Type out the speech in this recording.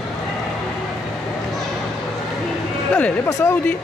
Dale, le pasa a Bauti.